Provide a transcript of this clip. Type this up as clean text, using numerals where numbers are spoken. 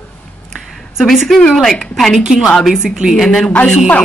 So basically we were like panicking lah basically, and then we I sumpah.